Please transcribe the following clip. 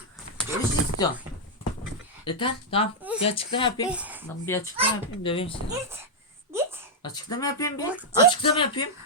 Dövüş istiyorsun. Yeter tamam. Bir açıklama yapayım. Lan bir açıklama yapayım, döveyim seni. Git. Git. Açıklama yapayım bir. Açıklama yapayım.